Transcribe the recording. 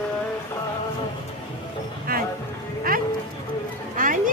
আয় আয় আয়।